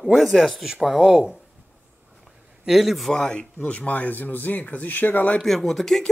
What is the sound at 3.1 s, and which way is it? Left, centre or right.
Speech, left.